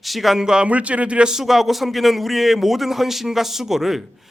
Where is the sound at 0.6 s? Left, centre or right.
Right.